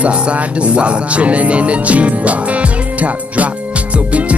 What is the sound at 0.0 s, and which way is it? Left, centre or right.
Music, right.